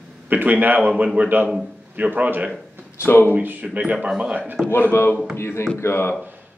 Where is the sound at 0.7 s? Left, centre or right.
Right.